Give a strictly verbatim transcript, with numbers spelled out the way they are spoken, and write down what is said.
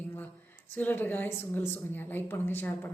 ஓகேங்களா? சீலட்டர் காய்ஸ், உங்கள் சுகன்யா. லைக் பண்ணுங்கள், ஷேர் பண்ணுங்கள்.